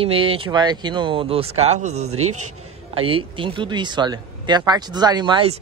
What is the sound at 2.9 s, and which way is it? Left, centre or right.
Speech, centre.